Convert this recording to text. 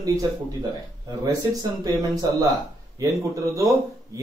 Expenditure ಕೊಟ್ಟಿದ್ದಾರೆ, receipts and payments ಅಲ್ಲ. ಏನ್ ಕೊಟ್ಟಿರೋದು?